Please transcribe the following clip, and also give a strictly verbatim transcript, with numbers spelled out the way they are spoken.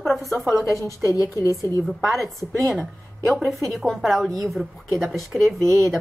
O professor falou que a gente teria que ler esse livro para a disciplina. Eu preferi comprar o livro porque dá para escrever, dá.